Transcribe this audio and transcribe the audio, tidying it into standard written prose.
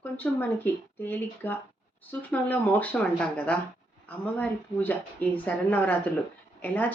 కొంచెం మనకి తేలిగ్గా, సూక్ష్మంలో మోక్షం అంటాం కదా, అమ్మవారి పూజ ఈ శరన్నవరాత్రులు ఎలా.